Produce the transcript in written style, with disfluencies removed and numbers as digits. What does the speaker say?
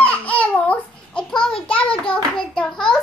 Arrows and probably that with the whole.